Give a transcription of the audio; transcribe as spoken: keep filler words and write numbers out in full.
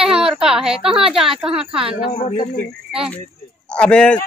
हैं और का है, कहाँ जाए कहाँ खाना है। अबे।